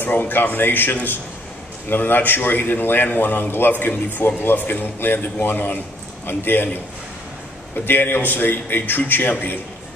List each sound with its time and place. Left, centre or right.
0.0 s a man's voice: left